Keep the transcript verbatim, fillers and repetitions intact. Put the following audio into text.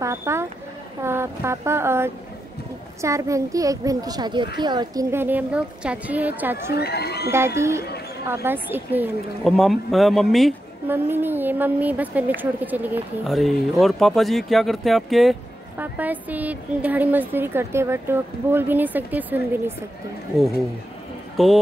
पापा आ, पापा और चार बहन थी, एक बहन की शादी होती है और तीन बहनें हम लोग, चाची है, चाचू, दादी और बस इतने ही हम लोग। और मम, मम्मी? मम्मी नहीं है, मम्मी बचपन में छोड़ के चली गई थी। अरे, और पापा जी क्या करते हैं आपके? पापा ऐसे दिहाड़ी मजदूरी करते हैं, बट बोल भी नहीं सकते, सुन भी नहीं सकते। ओहो, तो।